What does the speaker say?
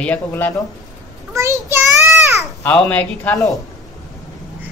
भैया को बुला लो। भैया आओ मैगी खा लो।